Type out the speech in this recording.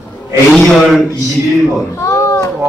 A열 21번.